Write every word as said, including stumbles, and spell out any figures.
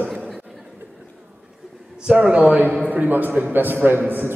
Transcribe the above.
Sarah and I have pretty much been best friends since